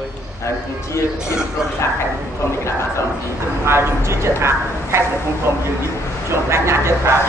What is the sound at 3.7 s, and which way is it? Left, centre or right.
Speech, right.